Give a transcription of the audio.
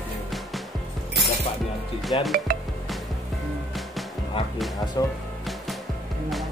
Dapa ni Archie dyan. Ang aking aso.